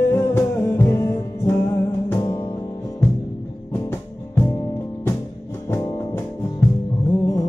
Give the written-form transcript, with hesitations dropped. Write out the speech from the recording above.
Never get tired.